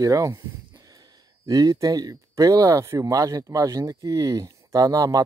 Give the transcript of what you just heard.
E tem, pela filmagem, a gente imagina que tá na mata.